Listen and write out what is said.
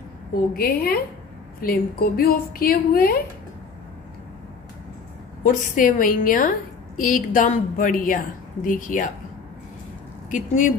हो गए हैं, फ्लेम को भी ऑफ किए हुए, और सेवइयां एकदम बढ़िया। देखिए आप कितनी।